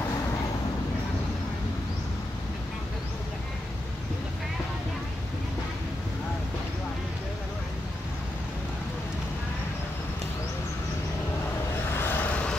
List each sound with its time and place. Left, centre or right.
11.9 s vehicle: left